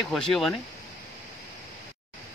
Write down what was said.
खोसियो भने।